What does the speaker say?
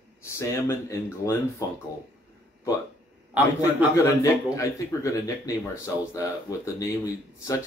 Salmon and Glenfunkel. But I think we're going to nickname ourselves that with the name we such.